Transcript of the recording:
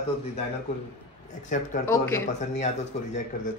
तो डिजाइनर को एक्सेप्ट करता हूँ, जो पसंद नहीं आता उसको रिजेक्ट कर देता।